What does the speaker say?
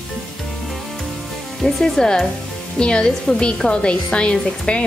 This is a, you know, this would be called a science experiment.